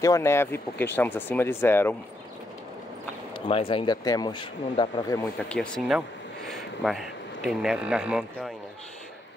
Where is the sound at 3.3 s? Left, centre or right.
Left; by 8.6 s centre.